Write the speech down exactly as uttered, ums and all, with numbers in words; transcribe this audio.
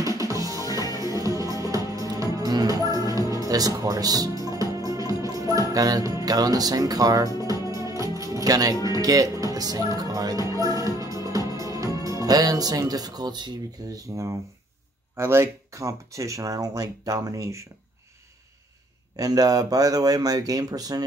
Mm, this course. Gonna go in the same car. Gonna get the same car. And same difficulty because, you know, I like competition. I don't like domination. And, uh, by the way, my game percentage.